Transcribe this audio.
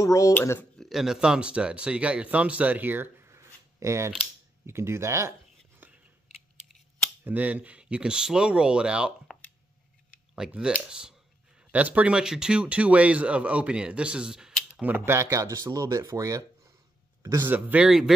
Roll and a thumb stud. So you got your thumb stud here, and you can do that. And then you can slow roll it out like this. That's pretty much your two ways of opening it. This is, I'm going to back out just a little bit for you. But this is a very, very